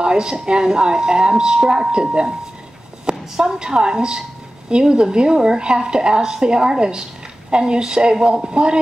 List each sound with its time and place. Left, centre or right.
0.0 s a woman's voice: right